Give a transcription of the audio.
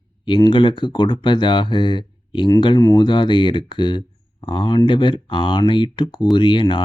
எங்களுக்குக் கொடுப்பதாக எங்கள் மூதாதையருக்கு ஆண்டவர் ஆணையிட்டுக் கூறிய.